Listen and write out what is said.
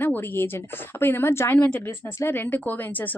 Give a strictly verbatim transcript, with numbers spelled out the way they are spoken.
ஒரு ஏஜென்ட். அப்போ இந்த மாதிரி ஜாயின்ட் வெஞ்சர் பிஸ்னஸில் ரெண்டு கோவெஞ்சர்ஸ்.